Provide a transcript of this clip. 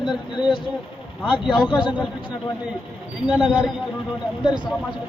అందరికీ తెలియజేస్తూ నాకు ఈ అవకాశం కల్పించినటువంటి లింగన్న గారికి, ఇక్కడ ఉన్నటువంటి అందరి సామాజిక.